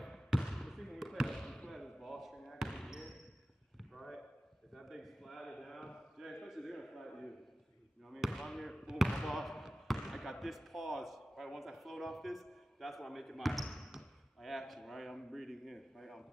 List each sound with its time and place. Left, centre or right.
0.4 s basketball bounce: centre
0.7 s fireworks: centre
1.4 s basketball bounce: centre
1.7 s slam: centre
3.9 s a sound: centre
8.1 s fireworks: centre
8.8 s basketball bounce: centre
13.5 s speech: centre
13.9 s speech: centre